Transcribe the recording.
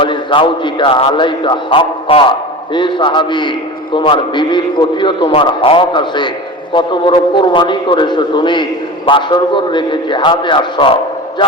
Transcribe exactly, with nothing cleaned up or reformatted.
জাউজিকা আলাইকা হাক্কা, হে সাহাবী, তোমার বিবির প্রতিও তোমার হক আছে। কত বড় কোরবানি করেছো তুমি, বাসরঘর রেখে জেহাদে আসছ।